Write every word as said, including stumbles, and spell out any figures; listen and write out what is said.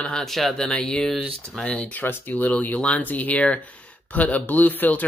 Hot Shot. Then I used my trusty little Ulanzi here, put a blue filter.